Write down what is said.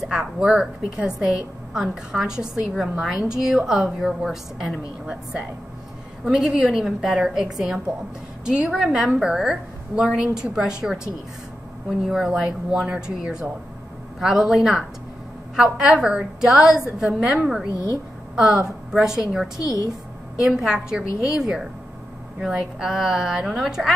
At work because they unconsciously remind you of your worst enemy, let's say. Let me give you an even better example. Do you remember learning to brush your teeth when you were like 1 or 2 years old? Probably not. However, does the memory of brushing your teeth impact your behavior? You're like, I don't know what you're